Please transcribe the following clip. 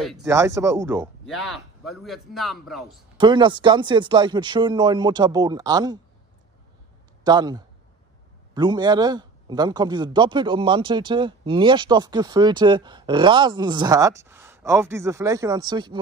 Der heißt aber Udo. Ja, weil du jetzt einen Namen brauchst. Füllen das Ganze jetzt gleich mit schönen neuen Mutterboden an. Dann Blumenerde. Und dann kommt diese doppelt ummantelte, nährstoffgefüllte Rasensaat auf diese Fläche. Und dann züchten wir